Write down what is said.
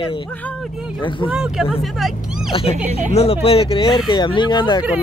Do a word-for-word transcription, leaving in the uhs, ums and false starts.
Wow, dije yo, wow, ¿qué ando haciendo aquí? No lo puede creer que Yasmín anda con